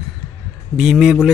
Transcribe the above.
ভীমে বোলে।